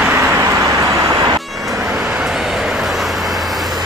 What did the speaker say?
(no speech)